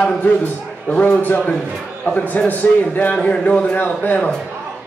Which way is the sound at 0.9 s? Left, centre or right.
Left.